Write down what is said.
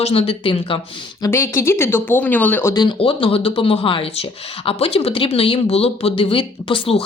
Кожна дитинка. Деякі діти доповнювали один одного, допомагаючи, а потім потрібно їм було послухати.